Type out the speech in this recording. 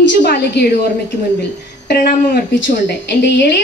പിഞ്ചു ബാലികയുടെ ഓർമ്മയ്ക്ക് മുൻപിൽ പ്രണാമം അർപ്പിച്ചുകൊണ്ട് എന്റെ എളിയ